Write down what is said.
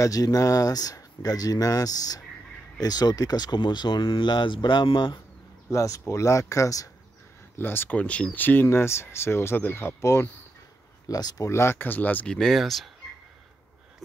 Gallinas exóticas como son las Brahma, las polacas, las conchinchinas, sedosas del Japón, las polacas, las guineas.